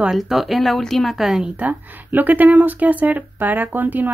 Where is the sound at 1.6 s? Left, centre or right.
Right.